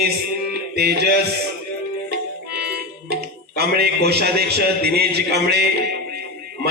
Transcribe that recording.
तेजस कांबळे, कोषाध्यक्ष दिनेशजी कांबळे.